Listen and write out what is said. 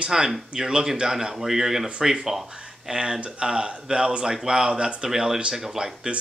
Time you're looking down at where you're gonna free fall. And that was like, wow, that's the reality check of like, this.